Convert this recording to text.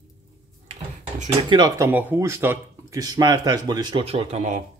És ugye kiraktam a húst, a kis mártásból is locsoltam a